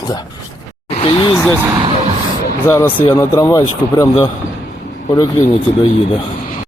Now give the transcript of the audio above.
Да. Їздять. Зараз я на трамвайчику прямо до поліклініки доїду.